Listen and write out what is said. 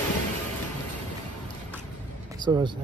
So